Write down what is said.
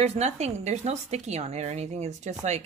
There's no sticky on it or anything. It's just like